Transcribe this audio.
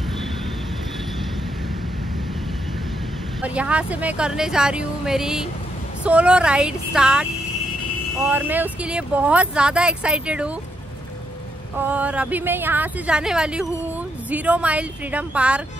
और यहाँ से मैं करने जा रही हूँ मेरी solo ride start, और मैं उसके लिए बहुत ज़्यादा एक्साइटेड हूँ। और अभी मैं यहाँ से जाने वाली हूँ 0 mile freedom park.